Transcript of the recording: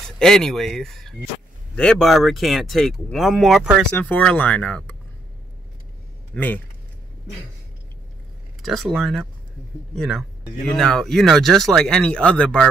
Anyways, their barber can't take one more person for a lineup. Me. Just a lineup. You know. Just like any other barber.